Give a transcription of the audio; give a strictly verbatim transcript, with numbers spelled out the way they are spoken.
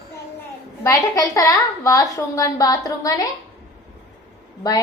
బయటకు వెళ్తారా? వాష్రూమ్ కానీ బాత్రూమ్ కానీ? బయట.